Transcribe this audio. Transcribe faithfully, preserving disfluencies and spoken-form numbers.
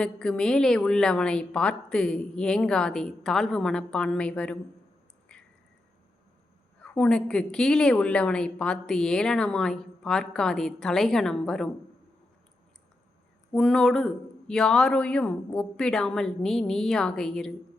உனக்கு மேலே உள்ளவனை பார்த்து ஏங்காதே, தாழ்வு மனப்பான்மை வரும். உனக்கு கீழே உள்ளவனை பார்த்து ஏளனமாய் பார்க்காதே, தலைகனம் வரும். உன்னோடு யாரையும் ஒப்பிடாமல் நீ நீயாக இரு.